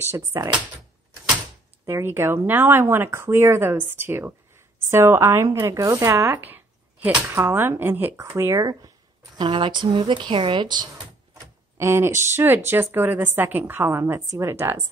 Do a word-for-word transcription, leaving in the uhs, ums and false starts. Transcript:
Should set it. There you go. Now I want to clear those two. So I'm gonna go back, hit column and hit clear. And I like to move the carriage, and it should just go to the second column. Let's see what it does.